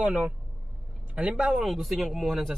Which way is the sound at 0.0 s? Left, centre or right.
Right.